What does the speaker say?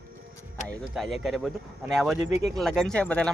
હા, એ તો ચાલ્યા કરે બધું. અને આ બાજુ બી કંઈક લગન છે બધા.